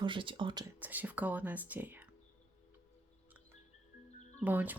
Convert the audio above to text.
Otworzyć oczy, co się wkoło nas dzieje. Bądźmy.